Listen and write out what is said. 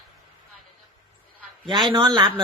ยายนอนหลับ